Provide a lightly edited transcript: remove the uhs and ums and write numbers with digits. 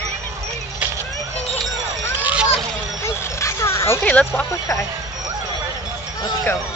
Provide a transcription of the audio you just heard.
Okay, let's walk with Kai. Let's go.